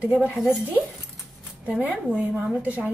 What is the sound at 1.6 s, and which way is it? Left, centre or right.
A woman's voice, right.